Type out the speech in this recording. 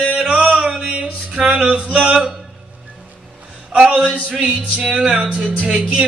Honest kind of love, always reaching out to take it.